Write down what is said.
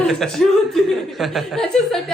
ज्योती. याच्यासाठी.